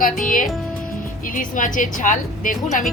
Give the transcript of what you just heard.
দিয়ে ইলিশ মাছের ঝাল। দেখুন আমি।